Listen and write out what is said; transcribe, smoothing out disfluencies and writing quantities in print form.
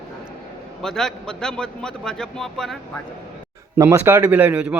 બધા બધા મત ભાજપમાં આપવાના? ભાજપ. નમસ્કાર, ડીબી લાઈવ ન્યૂઝમાં.